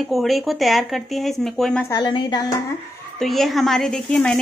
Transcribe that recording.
कोहड़े को तैयार करती है, इसमें कोई मसाला नहीं डालना है। तो ये हमारे देखिए मैंने।